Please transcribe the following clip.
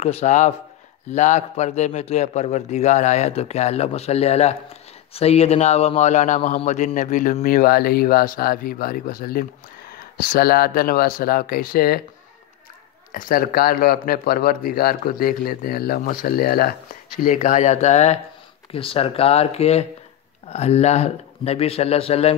को साफ, लाख पर्दे में तो यह परवरदिगार आया तो क्या। अल्लाहुम्मा सल्ली अला सय्यदना व मौलाना मुहम्मदिन नबील उम्मी व अलैहि व सहाबी बारिक वसल्लम सलातन व सलाम। कैसे सरकार लोग अपने परवरदिगार को देख लेते हैं। अल्लाहुम्मा सल्ली अला। इसलिए कहा जाता है कि सरकार के अल्लाह नबी सल्लल्लाहु अलैहि वसल्लम।